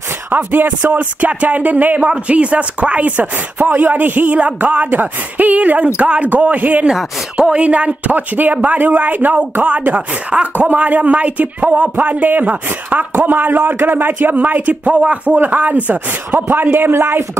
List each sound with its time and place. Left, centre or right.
0.3 s speech: right
6.9 s speech: centre
7.5 s speech: right